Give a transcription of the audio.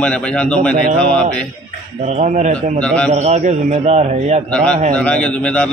मैंने पहचानता हूँ, मैं नहीं था वहाँ पे। दरगाह में रहते, मतलब दरगाह के जिम्मेदार है या दरगाह के जिम्मेदार।